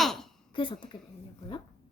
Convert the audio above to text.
그래서 어떻게 되냐고요?